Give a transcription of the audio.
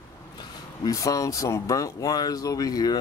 We found some burnt wires over here.